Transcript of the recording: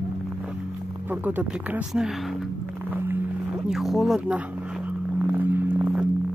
Погода прекрасная. Не холодно.